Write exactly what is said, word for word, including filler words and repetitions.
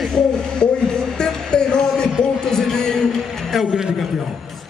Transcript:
Com oitenta e nove pontos e meio é o grande campeão.